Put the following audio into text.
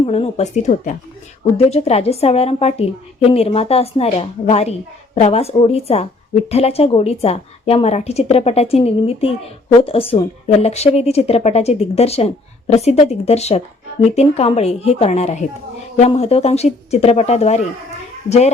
म्हणून उपस्थित होत्या. उद्योजक राजेश सावळाराम पाटील हे निर्माता असणाऱ्या वारी प्रवास ओढीचा विठ्ठलाच्या गोडीचा या मराठी चित्रपटाची निर्मिती होत असून या लक्षवेधी चित्रपटाचे दिग्दर्शन प्रसिद्ध दिग्दर्शक नितीन कांबळे हे करणार आहेत. या महत्त्वाकांक्षी चित्रपटाद्वारे जय.